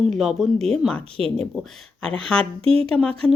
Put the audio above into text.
লবণ দিয়ে মাখিয়ে নেব। আর হাত দিয়ে এটা মাখানো।